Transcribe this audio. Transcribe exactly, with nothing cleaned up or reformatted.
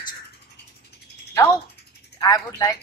Now, I would like